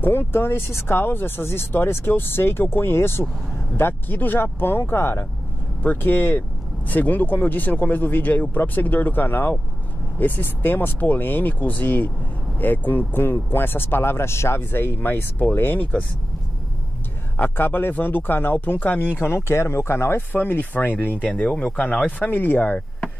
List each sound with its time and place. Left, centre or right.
0.0 s speech: left
17.4 s speech: left
21.4 s speech: left
22.2 s speech: left